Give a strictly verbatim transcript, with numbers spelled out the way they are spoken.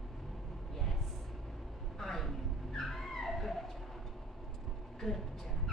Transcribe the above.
Yes, I know. Good job. Good job.